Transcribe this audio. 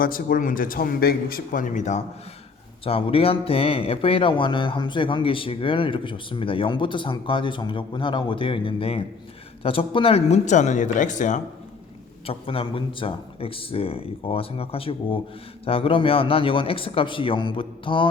같이 볼 문제 1160번입니다. 자, 우리한테 FA라고 하는 함수의 관계식을 이렇게 줬습니다. 0부터 3까지 정적분하라고 되어 있는데, 자, 적분할 문자는 얘들아 x야. 적분한 문자 x 이거 생각하시고, 자, 그러면 난 이건 x 값이 0부터